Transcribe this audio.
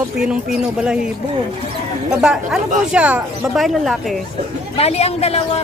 Pinong-pino balahibo. Ano po siya? Babae, lalaki? Bali ang dalawa.